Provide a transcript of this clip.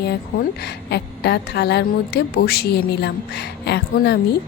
এখন একটা থালার মধ্যে বসিয়ে নিলাম। এখন আমি